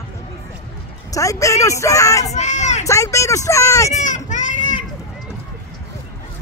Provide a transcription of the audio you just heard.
Take bigger strides. Take bigger strides.